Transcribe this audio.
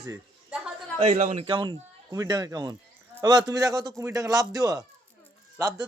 এই লাবণী কেমন কুমির ডাঙ্গা কেমন? বাবা তুমি দেখো তো কুমির ডাঙ্গা লাভ দিও, লাভ দিও।